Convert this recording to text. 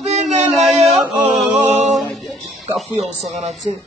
Binela yo. Kafu ya kosakana te.